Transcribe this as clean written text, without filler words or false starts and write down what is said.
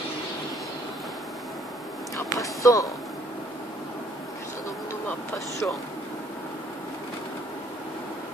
아팠어. 진짜 너무너무 아팠어.